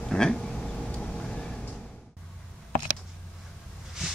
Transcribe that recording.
All right.